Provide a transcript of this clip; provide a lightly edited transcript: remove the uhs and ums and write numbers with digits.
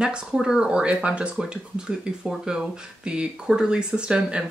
Next quarter, or if I'm just going to completely forego the quarterly system and